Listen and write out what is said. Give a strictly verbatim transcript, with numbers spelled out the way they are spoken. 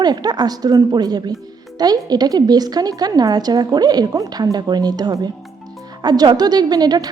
একটা আস্তরণ পড়ে যাবে। তাই এটাকে বেশ খানিকক্ষণ নাড়াচাড়া করে এরকম ঠান্ডা করে নিতে হবে। আর যত দেখবেন এটা।